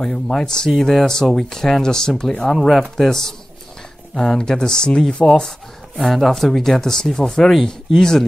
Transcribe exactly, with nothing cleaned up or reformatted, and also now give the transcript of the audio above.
Or you might see there, so we can just simply unwrap this and get the sleeve off. And after we get the sleeve off very easily,